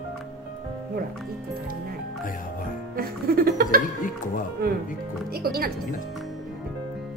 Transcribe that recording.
ほら、1個足りない。あ、やばい。じゃあ1個は、1個。 1個いない。いない。